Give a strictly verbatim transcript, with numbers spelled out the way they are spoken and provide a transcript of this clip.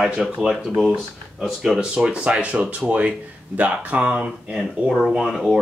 Sideshow Collectibles. Let's go to sideshow toy dot com and order one, or